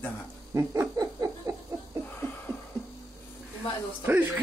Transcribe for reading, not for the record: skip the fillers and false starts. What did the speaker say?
That. You might as well stop. Tastes